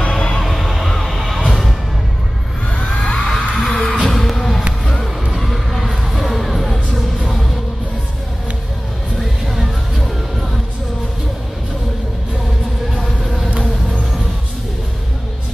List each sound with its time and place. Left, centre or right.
0.1 s music: left
0.4 s a sound: centre
3.0 s heart sounds: centre
3.8 s heart sounds: left
4.1 s a sound: centre
5.3 s crowd: centre
6.1 s music: centre
9.2 s music: centre